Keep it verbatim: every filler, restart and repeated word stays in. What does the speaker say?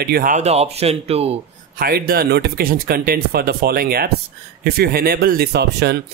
You have the option to hide the notifications contents for the following apps. If you enable this option,